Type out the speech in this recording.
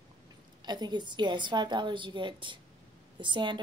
I think it's, yeah, it's $5. You get the sander.